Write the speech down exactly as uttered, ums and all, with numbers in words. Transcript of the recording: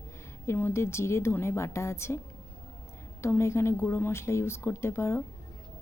এর মধ্যে জিরে ধনে বাটা আছে, তোমরা এখানে গুঁড়ো মশলা ইউজ করতে পারো।